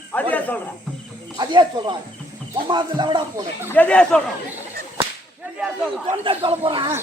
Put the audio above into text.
அதே சொல்றேன். அதே சொல்றாங்க. உமாதுல விட போடு. எதையே சொல்றேன், எதையே சொல்றேன். சொந்த சொல்ல போறேன்.